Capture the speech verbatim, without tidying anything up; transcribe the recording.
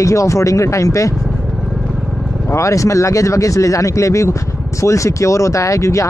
Off roading के time पे। और इसमें लगेज वगेज ले जाने के लिए भी फुल सिक्योर होता है, क्योंकि।